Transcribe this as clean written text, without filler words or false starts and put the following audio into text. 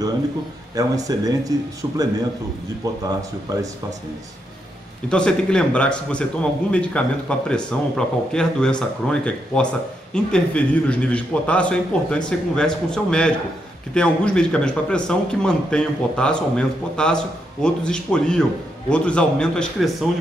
Orgânico é um excelente suplemento de potássio para esses pacientes. Então você tem que lembrar que se você toma algum medicamento para pressão ou para qualquer doença crônica que possa interferir nos níveis de potássio, é importante que você converse com o seu médico, que tem alguns medicamentos para pressão que mantêm o potássio, aumentam o potássio, outros espoliam, outros aumentam a excreção de